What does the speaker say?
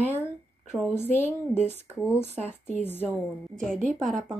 When crossing the school safety zone. Jadi para